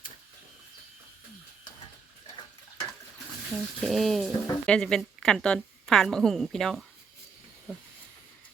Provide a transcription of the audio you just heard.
โอเค ก็จะเป็นขั้นตอนผ่านบักหุ่งพี่น้อง.